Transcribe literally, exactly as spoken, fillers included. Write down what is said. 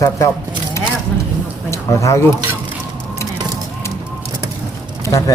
แซ่บแซ่บ แล้วมันถึงออกไป เอาเท้าอยู่ แซ่บ.